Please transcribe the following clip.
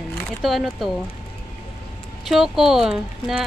Ito ano to? Choco na.